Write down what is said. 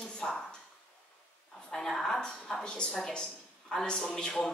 Fad. Auf eine Art habe ich es vergessen. Alles um mich rum.